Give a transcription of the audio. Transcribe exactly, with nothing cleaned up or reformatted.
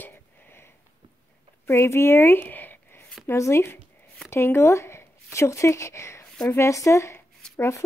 Braviary, Nuzleaf, Tangela, Joltik, Larvesta, Rufflet.